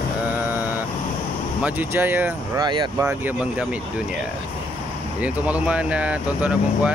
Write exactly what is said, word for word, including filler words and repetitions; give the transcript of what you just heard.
Uh, maju jaya, rakyat bahagia menggamit dunia. Jadi untuk makluman uh, tuan-tuan dan puan-puan.